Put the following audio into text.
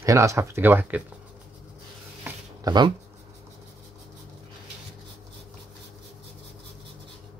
هنا اسحب في اتجاه واحد كده، تمام.